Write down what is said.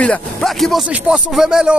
Para que vocês possam ver melhor.